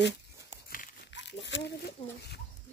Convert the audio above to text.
Baklay ra mo.